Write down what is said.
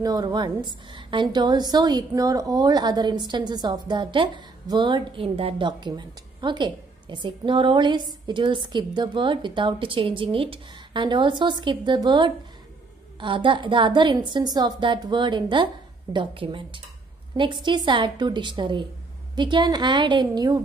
Ignore once and also ignore all other instances of that word in that document. Okay. Yes, ignore all is it will skip the word without changing it and also skip the word, the other instance of that word in the document. Next is add to dictionary. We can add a new